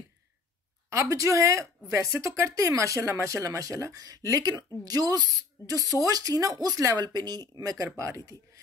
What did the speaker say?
अब जो है वैसे तो करते हैं माशाल्लाह माशाल्लाह माशाल्लाह, लेकिन जो सोच थी ना उस लेवल पे नहीं मैं कर पा रही थी।